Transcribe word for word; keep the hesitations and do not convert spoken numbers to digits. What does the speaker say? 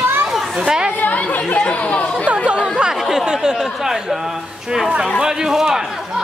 来，动作那么快。再拿去，赶快去换。